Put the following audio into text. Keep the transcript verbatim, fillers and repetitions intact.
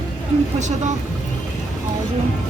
Dün Paşa'dan aldığım.